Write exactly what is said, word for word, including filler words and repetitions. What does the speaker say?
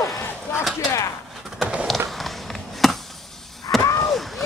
Fuck yeah!